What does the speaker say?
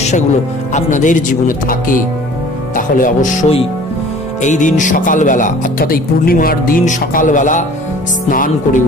সমস্যাগুলো আপনাদের জীবনে থাকে, তাহলে অবশ্যই এই দিন সকালবেলা, অর্থাৎ এই পূর্ণিমার দিন সকালবেলা স্নান করে।